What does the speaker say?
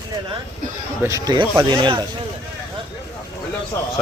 Best 15,000 రాసి.